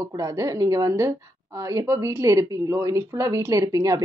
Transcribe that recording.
போகக்கூடாது. நீங்கள் வந்து எப்போ வீட்டில் இருப்பீங்களோ, இன்றைக்கி ஃபுல்லாக வீட்டில் இருப்பீங்க.